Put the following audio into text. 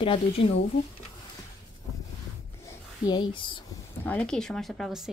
Aspirador de novo. E é isso. Olha aqui, deixa eu mostrar pra vocês.